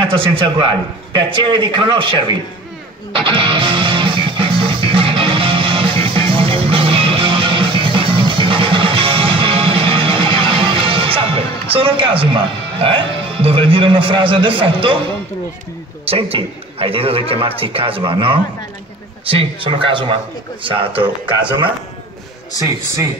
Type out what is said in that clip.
Senza uguali. Piacere di conoscervi. Salve, sono Kazuma. Eh? Dovrei dire una frase ad effetto? Senti, hai detto di chiamarti Kazuma, no? Sì, sono Kazuma. Sato Kazuma? Sì, sì.